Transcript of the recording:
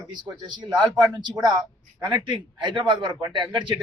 తీసుకొచ్చేసి లాల్పాడ్ నుంచి కూడా కనెక్టింగ్ హైదరాబాద్ వరకు, అంటే అంగడి.